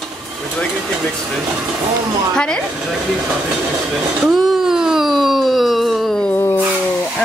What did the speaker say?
Would you like anything mixed in? Oh my. Pardon? Would you like any sausage mixed in? Ooh.